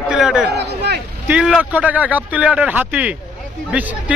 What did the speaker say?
গাবতলী হাটের 3 লক্ষ টাকা গাবতলী হাটের হাতি।